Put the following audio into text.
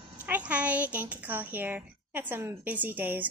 Hi, Genki Call here. Got some busy days.